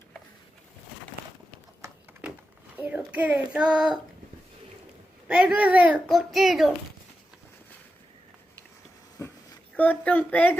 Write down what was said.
이렇게 돼서 빼주세요. 껍질 좀. 이것 좀 빼.